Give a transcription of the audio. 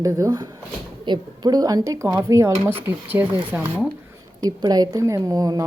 ఉండదు ఎప్పుడు. అంటే coffee almost skip చేసేసాము. ఇప్పుడైతే మేము.